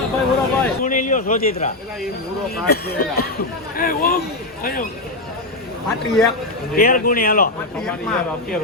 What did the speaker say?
ગુણી લ્યો સોજિત્રા. 13 ગુણી હાલો.